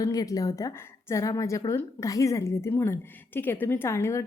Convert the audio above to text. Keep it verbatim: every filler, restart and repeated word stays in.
घेतल्या होत्या, जरा माझ्याकडून घाई झाली होती म्हणून. ठीक आहे, तुम्ही चाळणीवर.